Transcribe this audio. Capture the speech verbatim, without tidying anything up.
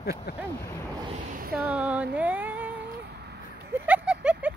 うん。そうね。